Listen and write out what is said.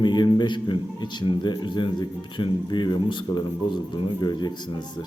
20-25 gün içinde üzerinizdeki bütün büyü ve muskaların bozulduğunu göreceksinizdir.